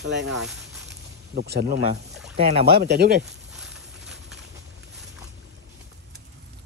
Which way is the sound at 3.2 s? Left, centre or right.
Centre.